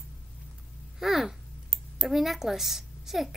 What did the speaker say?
Huh. Ruby necklace. Sick.